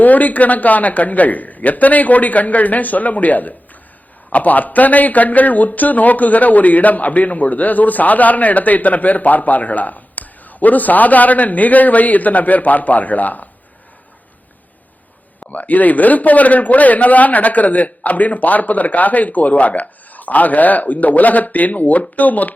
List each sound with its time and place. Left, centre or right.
0.0 s speech: left
15.4 s speech: left